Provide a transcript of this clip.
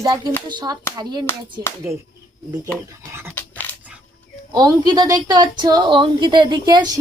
দিদা কিন্তু সব ছাড়িয়ে নিয়েছে। বিকেল। অঙ্কিতা দেখতে পাচ্ছ, অঙ্কিতা এদিকে।